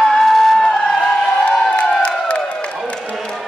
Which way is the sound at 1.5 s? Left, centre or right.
Left.